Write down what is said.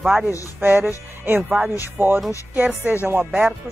Várias esferas, em vários fóruns, quer sejam abertos.